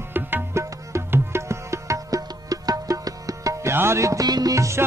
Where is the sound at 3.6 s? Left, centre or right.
Right.